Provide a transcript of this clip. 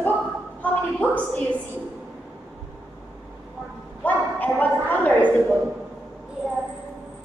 Book. How many books do you see? One. And what color is the book? Yeah.